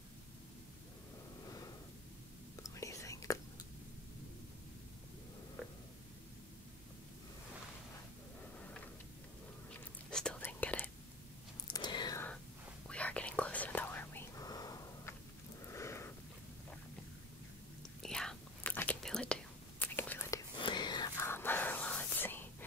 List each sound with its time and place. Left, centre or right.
2.5 s whispering: centre
10.1 s whispering: centre
11.6 s whispering: centre
15.7 s wheeze: centre
18.0 s whispering: centre